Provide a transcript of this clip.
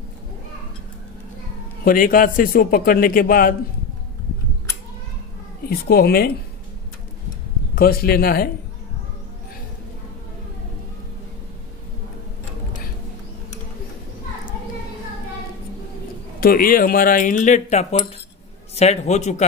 और एक हाथ से इसको पकड़ने के बाद इसको हमें कस लेना है। तो ये हमारा इनलेट टापट सेट हो चुका।